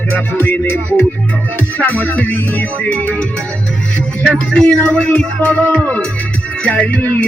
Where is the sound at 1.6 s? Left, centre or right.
Left.